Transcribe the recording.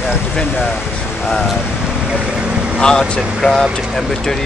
Different arts and craft, embroidery.